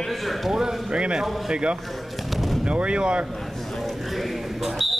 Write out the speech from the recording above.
Bring him in. There you go. Know where you are.